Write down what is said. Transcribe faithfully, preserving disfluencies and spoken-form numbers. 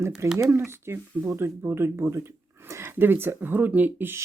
Неприємності будуть, будуть, будуть. Дивіться, в грудні іще.